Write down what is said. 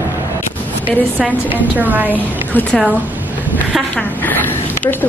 It is time to enter my hotel. First of